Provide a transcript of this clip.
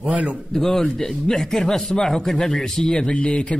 والو. تقول ذبح كرفة الصباح وكرفه في العشية في الليل.